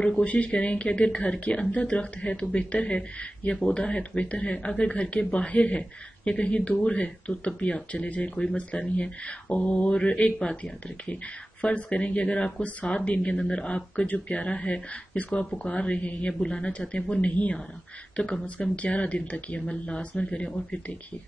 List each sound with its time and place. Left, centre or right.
0.2 s speech: left
13.0 s speech: left
16.3 s speech: centre